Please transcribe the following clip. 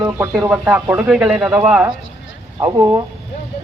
ಕೊಟ್ಟಿರುವಂತಹ ಕೊಡುಗೆಗಳೇನದವ ಅವು.